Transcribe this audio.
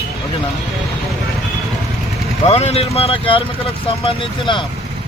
ఓకేనా? భవన నిర్మాణ కార్మికులకు సంబంధించిన